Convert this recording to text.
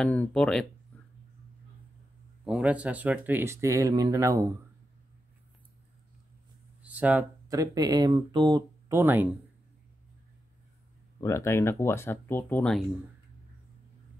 148. Congrats sa Swerte STL Mindanao. Sa 3 PM 229. Wala tayong nakuha sa 229.